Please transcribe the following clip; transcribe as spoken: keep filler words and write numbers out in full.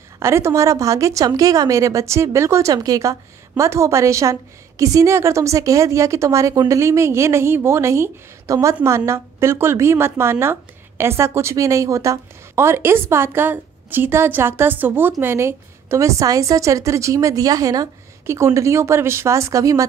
अरे तुम्हारा भाग्य चमकेगा मेरे बच्चे, बिल्कुल चमकेगा, मत हो परेशान। किसी ने अगर तुमसे कह दिया कि तुम्हारे कुंडली में ये नहीं वो नहीं, तो मत मानना, बिल्कुल भी मत मानना, ऐसा कुछ भी नहीं होता। और इस बात का जीता जागता सबूत मैंने तुम्हें साइंसा चरित्र जी में दिया है ना कि कुंडलियों पर विश्वास कभी मत।